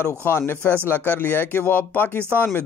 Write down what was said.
शाहरुख खान ने फैसला कर लिया है कि वो अब पाकिस्तान में।